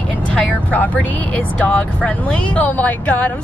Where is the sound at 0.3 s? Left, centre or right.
Centre.